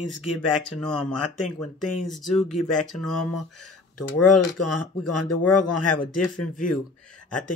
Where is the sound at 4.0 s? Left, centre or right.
Centre.